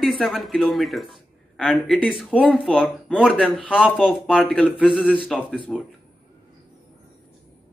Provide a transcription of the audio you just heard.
27 kilometers, and it is home for more than half of particle physicists of this world.